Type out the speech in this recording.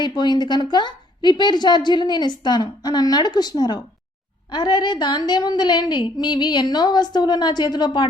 అయిపోయింది కనుక రిపేర్ ఛార్జీలు నేను ఇస్తాను అని అన్నాడు కృష్ణారావు. అరే దాందేముందిలేండి, మీవి ఎన్నో వస్తువులు నా చేతిలో.